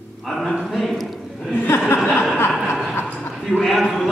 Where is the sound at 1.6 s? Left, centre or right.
Left.